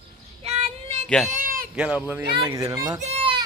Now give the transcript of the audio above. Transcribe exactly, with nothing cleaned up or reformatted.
Yardım edin. Gel. Gel ablanın yanına gidelim bak.